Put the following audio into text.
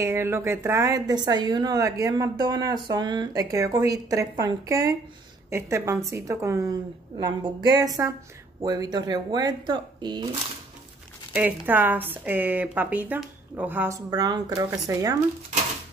Lo que trae el desayuno de aquí en McDonald's son, el que yo cogí tres panqués, este pancito con la hamburguesa, huevitos revueltos y estas papitas, los hash brown creo que se llaman.